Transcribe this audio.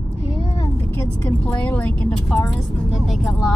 Yeah, the kids can play like in the forest and then they got lost.